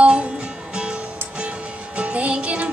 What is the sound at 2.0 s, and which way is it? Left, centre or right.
Music, right.